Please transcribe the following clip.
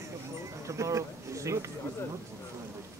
Tomorrow, sink.